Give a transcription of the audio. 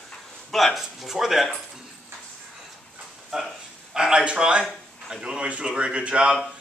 But before that, I try. I don't always do a very good job.